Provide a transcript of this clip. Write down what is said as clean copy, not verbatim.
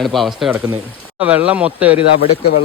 ഇപ്പോൾ അവസ്ഥ കിടക്കുന്നത്. വെള്ളം മൊത്തം ഏറി. അവിടെയൊക്കെ വെള്ളം.